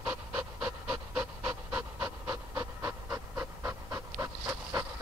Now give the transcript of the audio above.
(no speech)